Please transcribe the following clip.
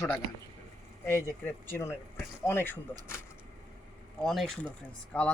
টাকা। এই যে ক্রেপ চিননের অনেক সুন্দর, অনেক সুন্দর ফ্রেন্ডস, কালার।